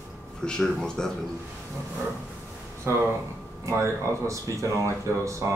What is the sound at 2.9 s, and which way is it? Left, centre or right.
Speech, right.